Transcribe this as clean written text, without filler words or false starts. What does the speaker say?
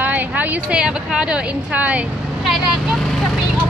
How you say avocado in Thai? Thailand ก็ speak.